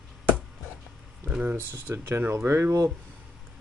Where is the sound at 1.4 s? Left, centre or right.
Right.